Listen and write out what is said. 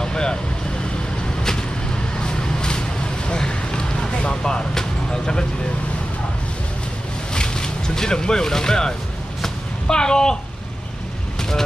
人欲爱？300啦，来，这个一个，剩这两尾有人欲爱？150。